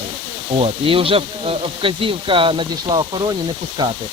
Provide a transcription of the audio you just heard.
От, і вже вказівка надійшла охороні не пускати.